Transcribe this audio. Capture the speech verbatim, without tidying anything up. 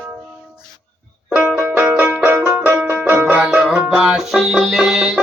ভালোবাসিলে।